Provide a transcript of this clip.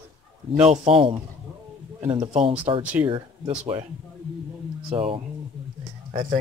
No foam. And then the foam starts here this way. So I think.